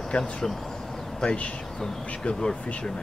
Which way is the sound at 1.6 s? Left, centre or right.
Centre.